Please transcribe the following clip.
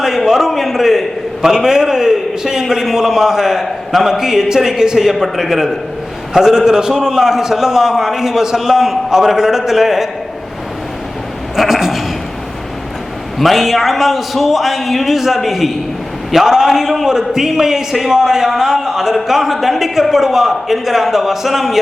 வரும் என்று பல்வேறு விஷயங்களின் மூலமாக நமக்கு எச்சரிக்கை செய்யப்பட்டிருக்கிறது. ஹஸரத் ரசூலுல்லாஹி ஸல்லல்லாஹு அலைஹி வஸல்லம் அவர்களிடத்தில் மை யஅமல் சூஅன் யுஜ்ஸ பிஹி, யாராகிலும் ஒரு தீமையை செய்வாரையானால் அதற்காக தண்டிக்கப்படுவார் என்கிற அந்த வசனம்.